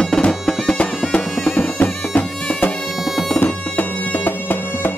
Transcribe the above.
(no speech)